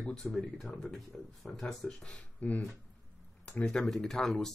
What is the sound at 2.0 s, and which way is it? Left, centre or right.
Speech, centre.